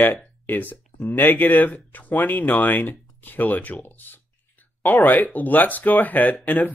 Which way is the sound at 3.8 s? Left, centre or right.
Left.